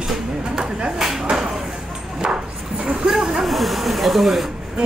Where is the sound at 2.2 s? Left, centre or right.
Centre.